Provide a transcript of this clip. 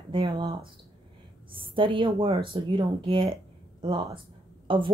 They are lost. Study your word so you don't get lost.